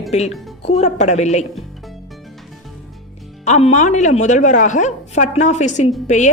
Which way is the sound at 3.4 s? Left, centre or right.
Left.